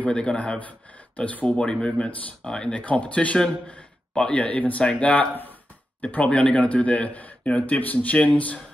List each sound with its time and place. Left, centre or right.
0.0 s speech: left
2.8 s a man's voice: left